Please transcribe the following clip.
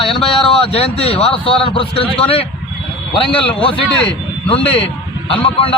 86వ జయంతి వారోత్సవాలను పురస్కరించుకొని వరంగల్ ఓసిటీ నుండి హన్మకొండ.